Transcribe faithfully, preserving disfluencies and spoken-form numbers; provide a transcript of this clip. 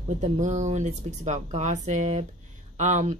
With the moon, it speaks about gossip. Um,